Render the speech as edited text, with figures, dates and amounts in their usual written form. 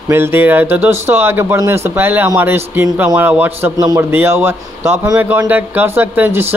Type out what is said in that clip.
मिलती रहे। तो दोस्तों आगे बढ़ने से पहले हमारे स्क्रीन पर हमारा व्हाट्सअप नंबर दिया हुआ है, तो आप हमें कांटेक्ट कर सकते हैं, जिससे।